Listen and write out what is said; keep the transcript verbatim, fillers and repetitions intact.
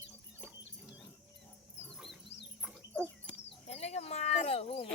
એને કે મારે હું.